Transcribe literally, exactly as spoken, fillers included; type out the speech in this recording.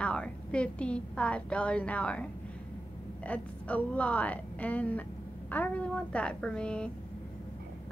Hour. fifty-five dollars an hour. That's a lot, and I really want that for me.